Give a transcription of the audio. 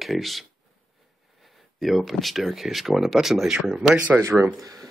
The open staircase going up. That's a nice room. Nice size room.